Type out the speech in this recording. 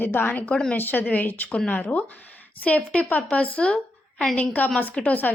దానికి కూడా మెష్ అది వేయించుకున్నారు. Safety purpose and ఇంకా మస్కిటోస్.